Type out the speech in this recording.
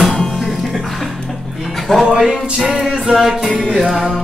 И воин через океан.